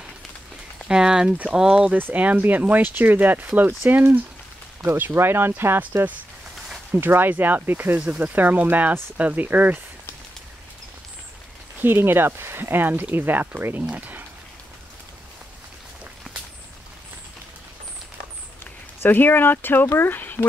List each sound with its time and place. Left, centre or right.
0.8 s speech: centre
2.1 s speech: right
5.9 s speech: right
6.9 s speech: right
11.8 s speech: right
13.9 s a sound: right
18.6 s speech: left